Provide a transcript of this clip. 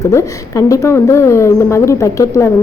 இருக்குது. கண்டிப்பாக வந்து இந்த மாதிரி பக்கெட்டில் வந்து.